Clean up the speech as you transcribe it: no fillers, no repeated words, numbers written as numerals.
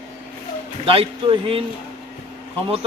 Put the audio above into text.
দায়িত্বহীন ক্ষমতা।